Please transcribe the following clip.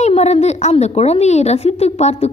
மறந்து அந்த குழந்தையை ரசித்து பார்த்து.